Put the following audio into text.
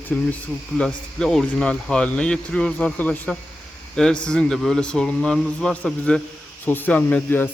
Eritilmiş sıvı plastikle orijinal haline getiriyoruz arkadaşlar. Eğer sizin de böyle sorunlarınız varsa bize sosyal medya.